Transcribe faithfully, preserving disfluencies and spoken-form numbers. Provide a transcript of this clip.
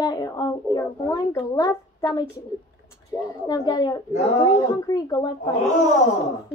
Got your, uh, your one, go left, down by two. Now got your, your green concrete, go left by one, two,